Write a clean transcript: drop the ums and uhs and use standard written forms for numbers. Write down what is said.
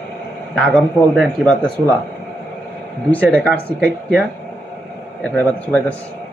Dragon ফল দেন কি বাতে চুলা দুই সাইডে কাটছি, কাটিয়া এরপরে এবার চুলাইতেছি।